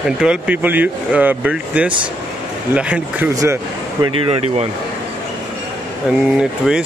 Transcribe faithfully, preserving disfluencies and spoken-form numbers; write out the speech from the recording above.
And twelve people uh, built this Land Cruiser twenty twenty-one, and it weighs